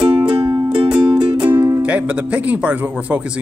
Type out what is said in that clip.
Okay, but the picking part is what we're focusing